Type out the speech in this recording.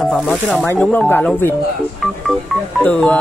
Sản phẩm đó chính là máy nhúng lông gà lông vịt từ.